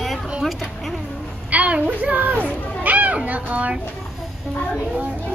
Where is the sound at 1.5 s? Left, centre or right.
Right.